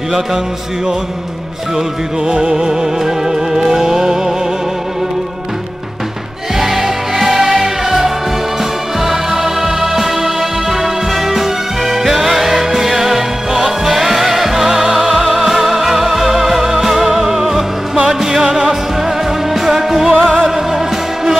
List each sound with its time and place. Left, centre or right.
2.2 s music: right
6.6 s music: centre